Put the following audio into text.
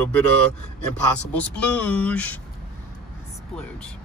Bit of Impossible splooge. Splooge.